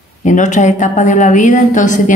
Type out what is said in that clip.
En otra etapa de la vida, entonces.